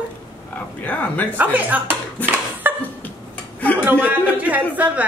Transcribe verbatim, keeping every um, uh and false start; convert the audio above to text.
Uh, yeah, I'm Mexican. Okay. Uh, I don't know why I thought you had southern.